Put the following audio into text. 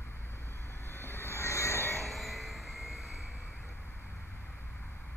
(no speech)